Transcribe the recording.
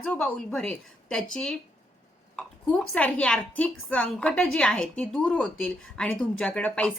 जो बाऊल भरेल त्याची खूप सारी आर्थिक संकट जी आहेत ती दूर होतील आणि तुमच्याकडे पैसा.